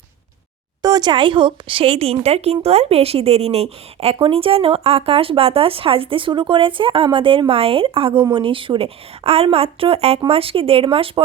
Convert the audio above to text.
তো যাই হোক, সেই দিনটার কিন্তু আর বেশি দেরি নেই। এখনই যেন আকাশ বাতাস সাজতে শুরু করেছে আমাদের মায়ের আগমনীর সুরে। আর মাত্র এক মাস কি দেড় মাস পর।